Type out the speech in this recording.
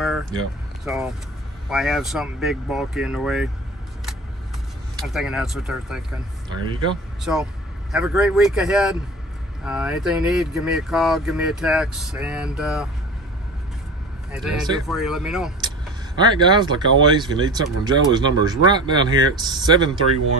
Yeah. So if I have something big, bulky in the way, I'm thinking that's what they're thinking. There you go. So have a great week ahead. Anything you need, give me a call, give me a text, and anything I do for you, let me know. All right, guys, like always, if you need something from Joe, his number is right down here at 731.